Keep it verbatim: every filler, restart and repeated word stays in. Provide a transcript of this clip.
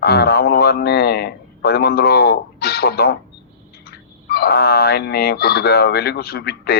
ఆ రాముల వారిని పది మందిలో తీసుకొద్దాం, ఆ ఆయన్ని కొద్దిగా వెలుగు చూపిస్తే.